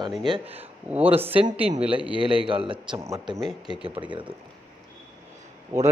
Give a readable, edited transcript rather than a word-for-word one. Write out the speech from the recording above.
நீங்கள் ஒரு சென்ட்டின் விலை 7.25 லட்சம் மட்டுமே கேட்கப்படுகிறது.